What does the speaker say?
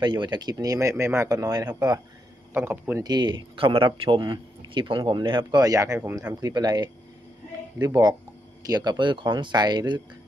ประโยชน์จากคลิปนี้ไม่มากก็น้อยนะครับ ก็ ต้องขอบคุณที่เข้ามารับชมคลิปของผมนะครับ ก็อยากให้ผมทำคลิปอะไร หรือบอกเกี่ยวกับของใส่หรือ